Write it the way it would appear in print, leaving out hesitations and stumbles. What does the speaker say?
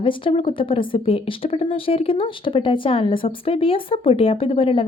Vegetable കുത്തപ്പം recipe ഇഷ്ടപ്പെട്ടെന്ന് വിചാരിക്കുന്നു. ഇഷ്ടപ്പെട്ട ചാനൽ സബ്സ്ക്രൈബ് ചെയ്യുക, സപ്പോർട്ട് ചെയ്യുക. അപ്പോൾ ഇതുപോലെയുള്ള